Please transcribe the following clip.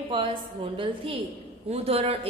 campus ગોંડલથી હું ધોરણ